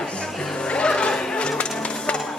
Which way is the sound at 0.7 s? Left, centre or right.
Left.